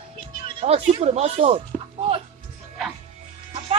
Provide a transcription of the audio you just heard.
Tak, super, máš to. A pojď. A.